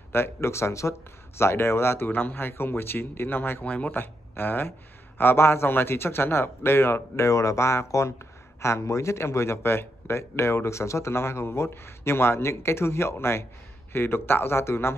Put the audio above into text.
Đấy, được sản xuất giải đều ra từ năm 2019 đến năm 2021 này. Đấy. Ba dòng này thì chắc chắn là đây là đều là ba con hàng mới nhất em vừa nhập về. Đấy, đều được sản xuất từ năm 2011. Nhưng mà những cái thương hiệu này thì được tạo ra từ năm.